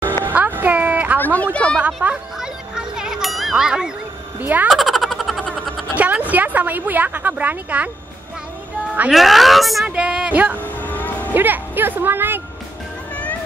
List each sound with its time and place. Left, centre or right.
0.2 s music: right
1.2 s a woman's voice: centre
2.0 s speech: centre
2.3 s music: centre
4.4 s speech: right
4.6 s a sound: centre
5.9 s a woman's voice: centre
9.1 s a woman's voice: centre
9.8 s speech: centre
10.6 s music: left
11.3 s speech: right
13.1 s music: centre